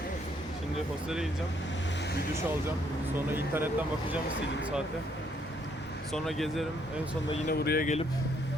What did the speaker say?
Şimdi hostele gideceğim. Bir duş alacağım. Sonra internetten bakacağım istediğim saate. Sonra gezerim. En sonunda yine buraya gelip.